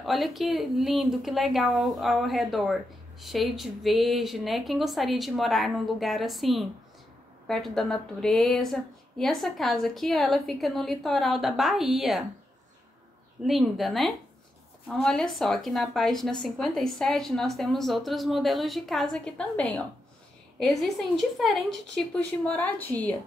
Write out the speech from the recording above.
Olha que lindo, que legal ao redor. Cheio de verde, né? Quem gostaria de morar num lugar assim, perto da natureza? E essa casa aqui, ela fica no litoral da Bahia. Linda, né? Então, olha só, aqui na página 57 nós temos outros modelos de casa aqui também, ó. Existem diferentes tipos de moradia.